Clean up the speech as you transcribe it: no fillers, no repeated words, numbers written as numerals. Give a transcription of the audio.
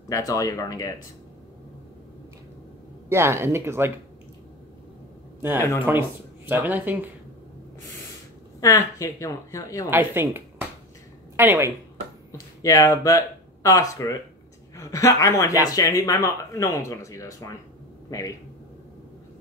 That's all you're gonna get. Yeah, and Nick is like, No. 27, I think. He won't. I think. Anyway. Yeah, but, screw it. I'm on his channel. My mom, no one's gonna see this one. Maybe.